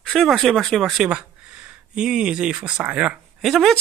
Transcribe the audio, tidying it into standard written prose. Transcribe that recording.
睡吧，睡吧，睡吧，睡吧。咦，这一副傻样。哎，怎么又？